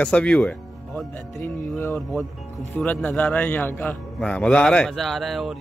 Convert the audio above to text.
कैसा व्यू है? बहुत बेहतरीन व्यू है और बहुत खूबसूरत नज़ारा है यहाँ का। हाँ, मज़ा आ रहा है? मज़ा आ रहा है। और।